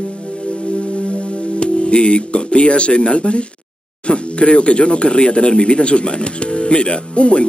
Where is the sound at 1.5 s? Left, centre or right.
Left.